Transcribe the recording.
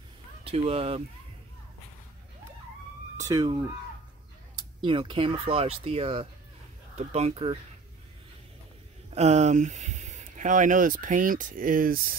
to you know, camouflage the bunker. How I know this paint is